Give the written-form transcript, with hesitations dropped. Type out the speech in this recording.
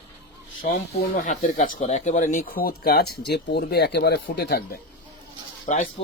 সম্পূর্ণ হাতের কাজ করা, একেবারে নিখুঁত কাজ, যে পরবে একেবারে ফুটে থাকবে। প্রাইস।